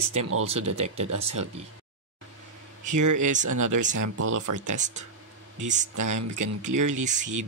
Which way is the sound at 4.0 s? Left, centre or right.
Right.